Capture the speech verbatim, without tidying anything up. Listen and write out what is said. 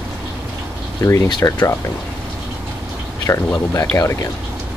The readings start dropping. Starting to level back out again.